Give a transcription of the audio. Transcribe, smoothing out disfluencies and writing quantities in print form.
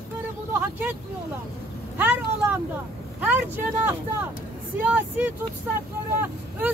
Bunu hak etmiyorlar. Her alanda, her cenahta siyasi tutsaklara.